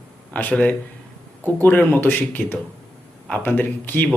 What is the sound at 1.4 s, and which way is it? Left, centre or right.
Speech, left.